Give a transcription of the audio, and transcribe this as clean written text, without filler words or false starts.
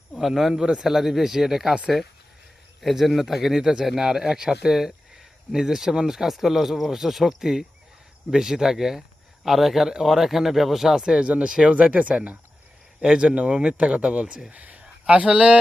নয়নপুরের salary বেশি, এটা কাছে, এই জন্য তাকে নিতে চায় না। আর একসাথে নিজস্ব মানুষ কাজ করলে অবশ্য শক্তি বেশি থাকে। আর ওর এখানে ব্যবসা আছে, এই জন্য সেও যাইতে চায় না, এই জন্য ও মিথ্যা কথা বলছে। আসলে।